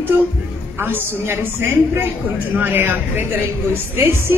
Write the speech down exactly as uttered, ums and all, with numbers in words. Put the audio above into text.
A sognare sempre, continuare a credere in voi stessi.